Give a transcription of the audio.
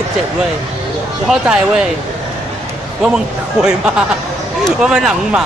17เว้ยกูเข้าใจเว้ย ว่ามึงคุยมากว่ามันหนังหมา